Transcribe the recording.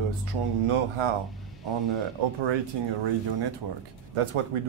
A strong know-how on operating a radio network. That's what we do.